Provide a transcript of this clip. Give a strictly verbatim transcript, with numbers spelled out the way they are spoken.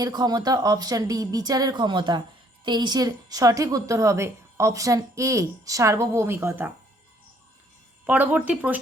ক্ষমতা, option D বিচারের ক্ষমতা। তেইশের সঠিক উত্তর হবে অপশান এ সার্বভৌমিকতা। পরবর্তী প্রশ্ন।